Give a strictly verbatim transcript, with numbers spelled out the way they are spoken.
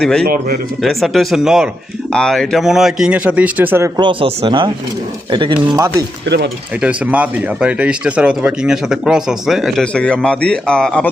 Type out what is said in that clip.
ভাই? নর ভাই, রেসারটা। রেসারটা হচ্ছে নর। আর এটা মনে হয় কিং এর সাথে স্ট্রেসারের ক্রস আছে না? এটা কি মাদি? এটা মাদি। এটা হচ্ছে মাদি। আপনার এটা স্ট্রেসার অথবা কিং এর সাথে ক্রস আছে। এটা হচ্ছে গিয়ে মাদি। আ- আপাতত।